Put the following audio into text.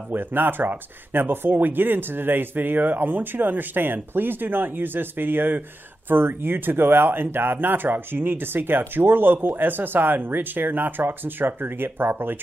With Nitrox. Now, before we get into today's video, I want you to understand, please do not use this video for you to go out and dive nitrox. You need to seek out your local SSI Enriched Air Nitrox instructor to get properly